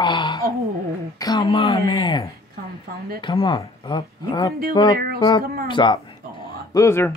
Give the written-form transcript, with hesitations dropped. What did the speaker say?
Oh, come on, man. Confound it. Come on. Up, up, You can do it, Eros. Up. Come on. Stop. Aw. Loser.